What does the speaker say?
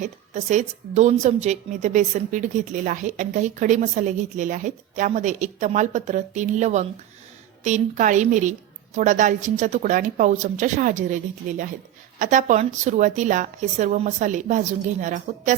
तसेच 2 चमचे मी ते बेसन पीठ घेतलेलं आहे आणि काही खडे मसाले घेतलेले आहेत. त्यामध्ये एक तमालपत्र, 3 लवंग, 3 काळी मिरी, थोडा दालचिनीचा तुकडा आणि पाव चमचा शहाजिरे घेतलेले आहेत. आता आपण सुरुवातीला हे सर्व मसाले भाजून घेणार आहोत.